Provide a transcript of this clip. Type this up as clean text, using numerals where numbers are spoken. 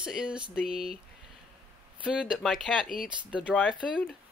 This is the food that my cat eats, the dry food.